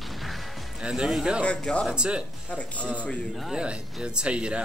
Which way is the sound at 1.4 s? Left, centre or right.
Centre.